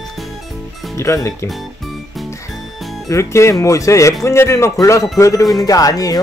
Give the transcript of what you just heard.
이런 느낌. 이렇게 뭐 이제 예쁜 애들만 골라서 보여드리고 있는 게 아니에요.